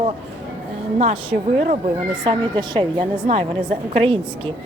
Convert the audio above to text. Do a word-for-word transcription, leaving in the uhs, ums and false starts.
Е, Наші вироби, вони самі дешеві. Я не знаю, вони за- українські.